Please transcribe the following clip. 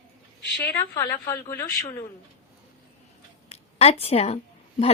সেরা ফলাফলগুলো শুনুন। আচ্ছা।